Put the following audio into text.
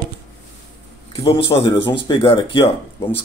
O que vamos fazer? Nós vamos pegar aqui, ó, vamos